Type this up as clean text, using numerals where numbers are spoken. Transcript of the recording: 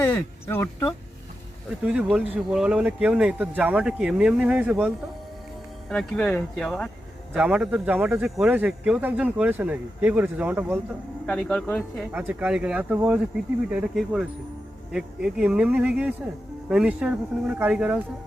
ওর তো তুই যে বলছিস উপরওয়ালা বলে কেউ নেই, তোর জামাটা কি এমনি এমনি হয়েছে বলতো? না, কিভাবে হয়েছে আবার? তোর জামাটা যে করেছে কেউ তো একজন করেছে নাকি? কে করেছে জামাটা বলতো? কারিগর করেছে। আচ্ছা কারিগর। এত বড় যে পৃথিবীটা, এটা কে করেছে? এ কি এমনি এমনি হয়ে গিয়েছে না নিশ্চয়ই এর পিছনে কোনো কারিগর আছে?